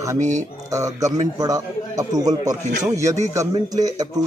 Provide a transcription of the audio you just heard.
हामी गभर्मेन्टबाट अप्रुभल पर्खिन्छौँ। यदि गभर्मेन्टले एप्रुभ।